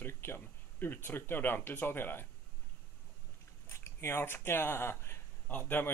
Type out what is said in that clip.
Uttryck dig ordentligt, sa jag till dig. Jag ska. Ja, det var.